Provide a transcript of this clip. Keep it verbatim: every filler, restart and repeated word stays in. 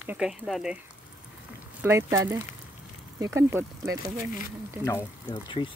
Okay, Daddy. Plate, Daddy. You can put plate over here. No, the tree.